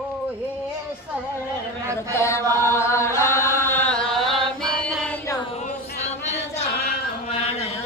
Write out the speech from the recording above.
हे रखवाला। मन्नै न्यू समझावण।